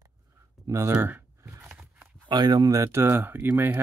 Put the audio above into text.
Another item that you may